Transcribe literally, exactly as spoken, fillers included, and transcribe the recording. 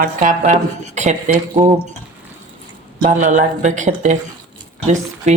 কাবাব খেতে খুব ভালো লাগবে, খেতে ক্রিস্পি।